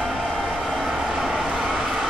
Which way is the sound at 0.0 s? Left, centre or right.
Centre.